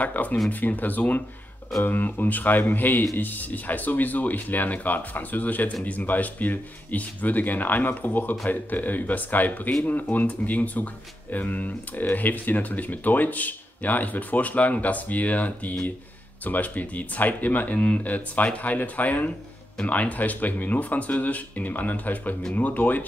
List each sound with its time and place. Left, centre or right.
0.0 s speech: left